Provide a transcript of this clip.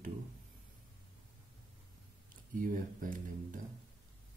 To UF by lambda.